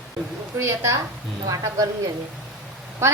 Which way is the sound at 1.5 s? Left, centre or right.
Right.